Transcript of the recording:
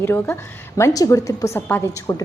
హీరోగా మంచి గుర్తింపు సంపాదించుకుంటున్న.